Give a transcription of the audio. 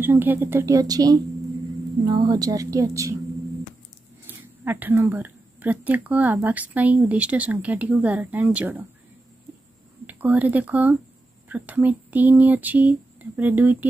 ସଂଖ୍ୟା କେତୋଟି ଅଛି? 9000ଟି ଅଛି। 8 ନମ୍ବର, ପ୍ରତ୍ୟେକ ଆବାକ୍ସ ପାଇଁ ଉଦ୍ଦିଷ୍ଟ ସଂଖ୍ୟାଟିକୁ ଗାର ଟାଣି ଯୋଡ଼। କରେ ଦେଖ, ପ୍ରଥମେ 3 ଅଛି, ତାପରେ 2ଟି।